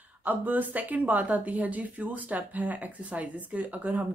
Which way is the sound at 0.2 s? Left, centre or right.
Right.